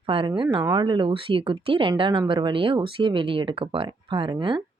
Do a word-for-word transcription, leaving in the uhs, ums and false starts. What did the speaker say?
பாருங்கள், நாலில் ஊசியை குத்தி ரெண்டாம் நம்பர் வழியாக ஊசியை வெளியே எடுக்க போகிறேன். பாருங்கள்.